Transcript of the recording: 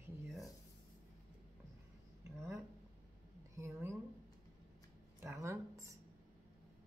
Here, right, healing, balance.